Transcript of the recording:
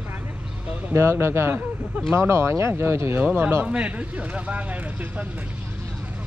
Được, được à. Màu đỏ nhá, giờ chủ yếu là màu đỏ. Mệt nó trưởng là 3 ngày là chơi phân rồi.